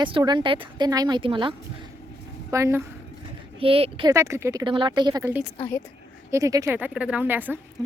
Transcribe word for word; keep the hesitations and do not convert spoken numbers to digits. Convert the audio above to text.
Student आहेत ते नाही माहिती मला, पण हे खेळतायत क्रिकेट इकडे. मला वाटतं हे फॅकल्टीज आहेत, हे क्रिकेट खेळतात. इकडे ग्राउंड आहे असं.